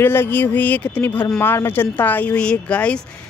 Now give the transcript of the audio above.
लगी हुई है, कितनी भरमार में जनता आई हुई है गाइस।